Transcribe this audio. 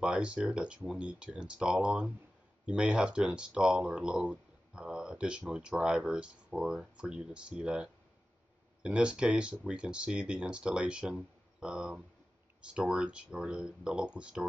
Device here that you will need to install on. You may have to install or load additional drivers for you to see that. In this case, we can see the installation storage or the local storage.